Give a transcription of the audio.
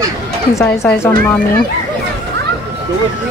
Zai Zai's on mommy.